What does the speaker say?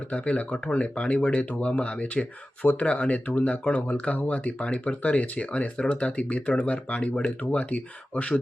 કરતા પહેલાં કઠોળને પાણી વડે ધોવામાં આવે છે. ફોતરા અને ધૂળના કણો હલકા હોવાથી પાણી પર તરે છે અને સરળતાથી 2-3 વાર પાણી વડે ધોવાથી અશુદ્ધ.